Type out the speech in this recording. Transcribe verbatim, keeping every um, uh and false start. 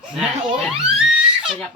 นะ โอ้ย อยาก